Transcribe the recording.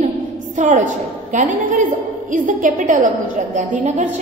સ્થળ છે. Gandhinagar is the capital of Gujarat. Gandhinagar છે.